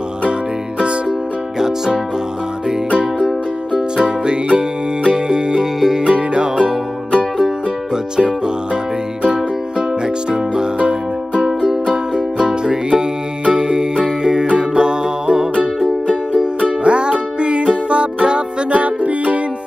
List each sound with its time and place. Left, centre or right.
3.2 s music: centre
3.9 s music: right
6.0 s music: right
9.2 s music: right
10.3 s music: right
10.8 s music: right
11.4 s music: centre
16.6 s music: right
18.7 s music: right